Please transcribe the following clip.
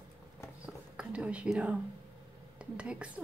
So, könnt ihr euch wieder den Text